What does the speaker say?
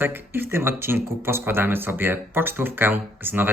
I w tym odcinku poskładamy sobie pocztówkę z Nowego.